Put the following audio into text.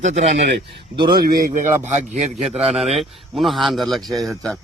राहणार आहे, दररोज वेगवेगळा भाग घेत घेत राहणार आहे. म्हणून हा अंदाज लक्षात घ्यायचा.